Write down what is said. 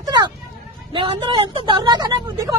మేమందరం ఎంత ధర్నాకన్నా.